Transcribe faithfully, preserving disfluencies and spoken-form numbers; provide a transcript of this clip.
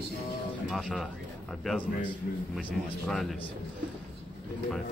Наша обязанность, мы с ней не справились. Поэтому.